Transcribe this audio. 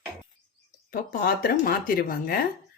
இப்போ பாத்திரம் மாற்றிடுவாங்க.